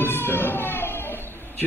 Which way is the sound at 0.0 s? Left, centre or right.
Left.